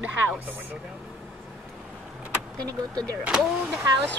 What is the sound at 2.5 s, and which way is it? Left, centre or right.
Speech, right.